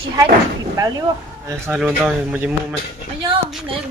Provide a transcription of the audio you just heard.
Chỉ hai thì phim bao nhiêu? Sao luôn tao một chỉ mua mày. Bây giờ.